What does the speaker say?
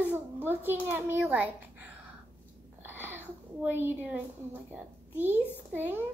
Looking at me like, what are you doing? Oh my god, these things.